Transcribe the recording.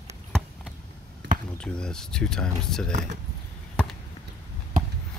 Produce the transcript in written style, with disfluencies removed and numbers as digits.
We'll do this 2 times today.